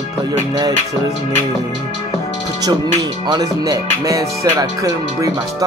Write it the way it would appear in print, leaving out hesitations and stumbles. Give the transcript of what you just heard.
Put your neck to his knee. Put your knee on his neck. Man said I couldn't breathe. My stomach.